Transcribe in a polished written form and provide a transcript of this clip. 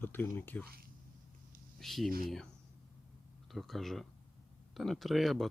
Противників хімії. Хто каже, та не треба.